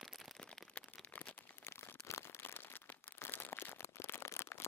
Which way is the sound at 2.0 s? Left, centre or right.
Left.